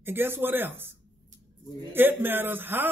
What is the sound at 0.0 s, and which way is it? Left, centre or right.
A woman's voice, centre.